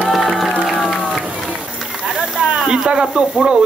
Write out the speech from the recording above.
잘한다. 이따가 또 보러.